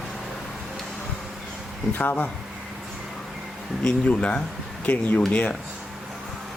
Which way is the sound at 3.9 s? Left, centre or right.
Left.